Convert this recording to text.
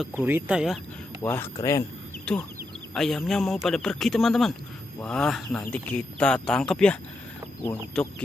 Gurita ya. Wah, keren. Tuh, ayamnya mau pada pergi teman-teman. Wah, nanti kita tangkap ya untuk.